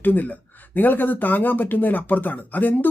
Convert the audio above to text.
പറ്റുന്നില്ല. നിങ്ങൾക്കത് താങ്ങാൻ പറ്റുന്നതിലപ്പുറത്താണ്. അതെന്ത്?